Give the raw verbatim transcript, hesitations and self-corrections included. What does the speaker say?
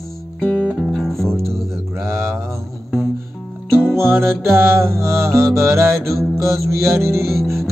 I fall to the ground. I don't wanna die, but I do, 'cause reality.